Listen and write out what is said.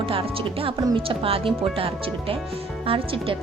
அரைச்சிக்கிட்டேன். அப்புறம் மிச்ச பாதியும் போட்டு அரைச்சிக்கிட்டேன். அரைச்சிட்ட.